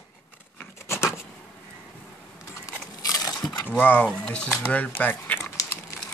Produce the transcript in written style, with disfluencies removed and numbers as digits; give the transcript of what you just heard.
Wow, this is well packed.